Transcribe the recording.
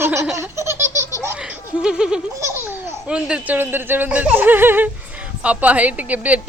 விழுந்துருச்சு விழுந்துருச்சு விழுந்துருச்சு. பாப்பா ஹைட்டுக்கு எப்படி வெட்டி.